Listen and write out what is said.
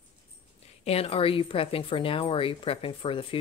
And are you prepping for now or are you prepping for the future?